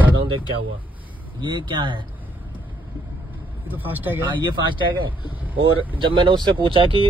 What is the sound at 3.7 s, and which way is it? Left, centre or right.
Speech, right.